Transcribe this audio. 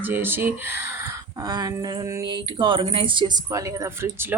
చేసి అండ్ నీట్గా ఆర్గనైజ్ చేసుకోవాలి కదా ఫ్రిడ్జ్లో.